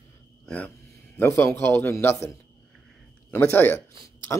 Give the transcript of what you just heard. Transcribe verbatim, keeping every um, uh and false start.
Yeah. No phone calls, no nothing. I'm gonna tell you, I'm